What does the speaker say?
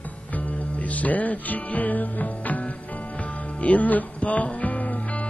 They sat together in the park.